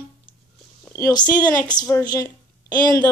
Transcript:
You'll see the next version and the